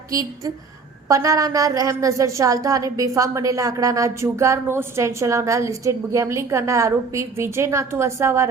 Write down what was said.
પનારાના રહેમ નજર ચાલતા અને બેફામ બનેલા આંકડાના જુગારનો સ્ટેન્ડ ચલાવનાર, લિસ્ટેડ ગેમ્બલિંગ કરનાર આરોપી વિજય નાથુ વસાવા.